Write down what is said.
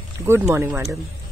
Good morning madam.